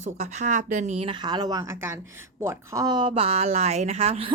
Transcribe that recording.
สุขภาพเดือนนี้นะคะ ระวังอาการปวดข้อบ่าไหล่นะคะ